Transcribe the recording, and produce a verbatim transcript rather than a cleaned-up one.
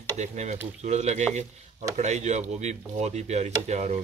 देखने में खूबसूरत लगेंगे और कढ़ाई जो है वो भी बहुत ही प्यारी सी तैयार होगी।